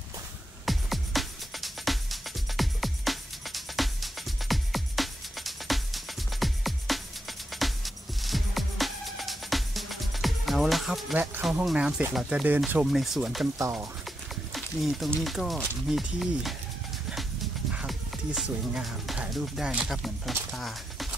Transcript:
เอาละครับ แวะเข้าห้องน้ำเสร็จเราจะเดินชมในสวนกันต่อ นี่ตรงนี้ก็มีที่พักที่สวยงามถ่ายรูปได้นะครับ เหมือนพลับพลา